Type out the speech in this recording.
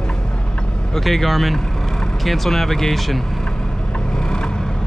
Okay, Garmin, cancel navigation.